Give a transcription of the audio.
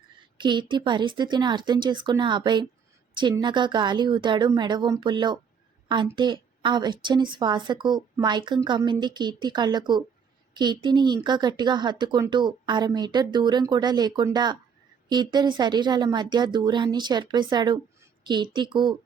కీర్తి పరిస్థితిని అర్థం చేసుకున్న అభయ్ చిన్నగా గాలి ఊదాడు మెడవంపుల్లో. అంతే, ఆ వెచ్చని శ్వాసకు మైకం కమ్మింది కీర్తి కళ్లకు. కీర్తిని ఇంకా గట్టిగా హత్తుకుంటూ అర మీటర్ దూరం కూడా లేకుండా ఇద్దరి శరీరాల మధ్య దూరాన్ని చెరిపేశాడు. కీర్తికు.